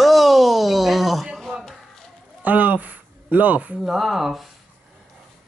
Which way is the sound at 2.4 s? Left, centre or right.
Right.